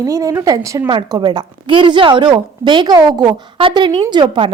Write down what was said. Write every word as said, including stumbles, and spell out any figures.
ನೀನೇನು ಟೆನ್ಷನ್ ಮಾಡ್ಕೋಬೇಡ. ಗಿರಿಜಾ ಅವರು, ಬೇಗ ಹೋಗು, ಆದ್ರೆ ನೀನ್ ಜೋಪಾನ.